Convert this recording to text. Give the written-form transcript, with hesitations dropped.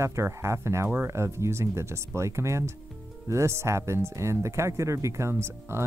After half an hour of using the display command, this happens and the calculator becomes